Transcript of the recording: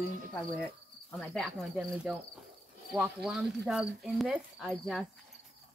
If I wear it on my back, and I generally don't walk around with the dogs in this. I just